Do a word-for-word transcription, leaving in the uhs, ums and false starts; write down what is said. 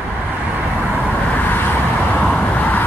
(no speech)